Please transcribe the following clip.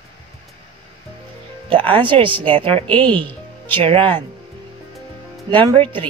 The answer is letter A, gerund. Number 3.